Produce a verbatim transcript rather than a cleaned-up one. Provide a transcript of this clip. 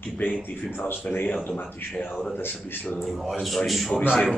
Gibt die fünf Ausfälle eh automatisch her, oder? Das ein bisschen Ja, es ist schon.